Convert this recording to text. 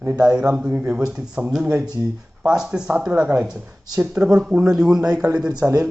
आणि डायग्राम तुम्ही व्यवस्थित समजून घ्यायची. 5 ते 7 वेळा काढायचं. क्षेत्रफळ पूर्ण लिहून नाही काढले तरी चालेल.